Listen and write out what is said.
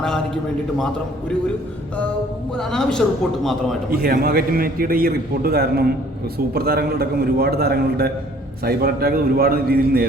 മാനഹാനിക്കും വേണ്ടിയിട്ട് മാത്രം ഒരു ഒരു അനാവശ്യ റിപ്പോർട്ട് മാത്രമായിട്ട്. ഈ ഹേമ കമ്മിറ്റിയുടെ ഈ റിപ്പോർട്ട് കാരണം സൂപ്പർ താരങ്ങളടക്കം ഒരുപാട് താരങ്ങളുടെ സൈബർ അറ്റാക്ക് ഒരുപാട് രീതിയിൽ.